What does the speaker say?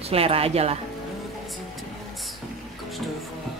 Selera aja lah.